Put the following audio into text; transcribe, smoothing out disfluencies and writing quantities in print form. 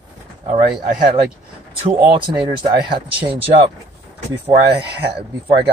All right, I had like two alternators that I had to change up before I got.